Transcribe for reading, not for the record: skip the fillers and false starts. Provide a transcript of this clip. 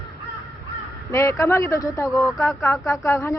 네, 까마귀도 좋다고 깍깍깍깍.